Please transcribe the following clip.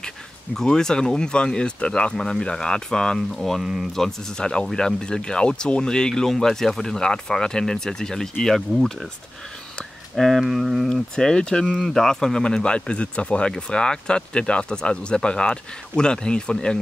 Einen größeren Umfang ist, da darf man dann wieder Radfahren und sonst ist es halt auch wieder ein bisschen Grauzonenregelung, weil es ja für den Radfahrer tendenziell sicherlich eher gut ist. Zelten darf man, wenn man den Waldbesitzer vorher gefragt hat, der darf das also separat, unabhängig von